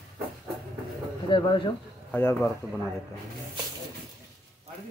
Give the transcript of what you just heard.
1000-1200। 1000-1200 बना देता हूँ।